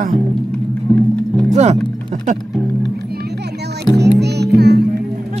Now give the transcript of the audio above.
Zi.